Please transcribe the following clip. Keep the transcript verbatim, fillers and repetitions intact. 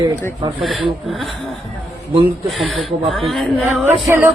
তার সাথে কোনো বন্ধুত্ব সম্পর্ক বা একটা ছেলে।